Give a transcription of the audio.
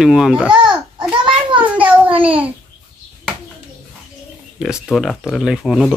নিমু আমরা। হ্যালো, অতবার ফোন দেও ওখানে। ব্যস্ত ডাক্তারের লাই ফোনও।